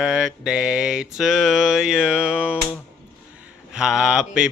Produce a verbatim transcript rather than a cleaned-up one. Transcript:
Birthday to you. Happy.